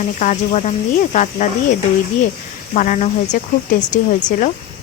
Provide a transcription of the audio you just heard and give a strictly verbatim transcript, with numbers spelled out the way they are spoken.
মানে কাজু বাদাম দিয়ে, কাতলা দিয়ে, দই দিয়ে বানানো হয়েছে, খুব টেস্টি হয়েছিল।